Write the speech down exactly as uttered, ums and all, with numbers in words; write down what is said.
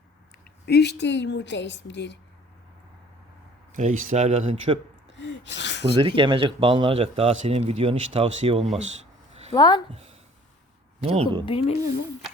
Üç de yumurta ismidir. E, İsrail zaten çöp. Bunu dedik ya hemencek banlanacak. Daha senin videon hiç tavsiye olmaz. Lan. Ne oldu? Benim evim lan.